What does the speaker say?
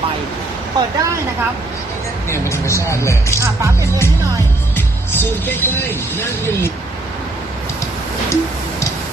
ไปเปิดได้นะครับ เนี่ยเป็นธรรมชาติเลย อ่ะป๋าเปลี่ยนเพลงให้หน่อย ซูมใกล้ๆนั่นเป็น